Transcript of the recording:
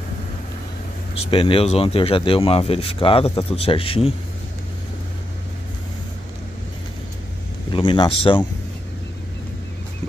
Os pneus ontem eu já dei uma verificada, tá tudo certinho. Iluminação.